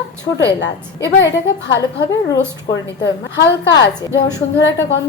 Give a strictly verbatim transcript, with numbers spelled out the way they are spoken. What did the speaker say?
ছোট এলাচ। এবার এটাকে ভালোভাবে রোস্ট করে নিতে হবে, হালকা আছে। যখন সুন্দর একটা গন্ধ।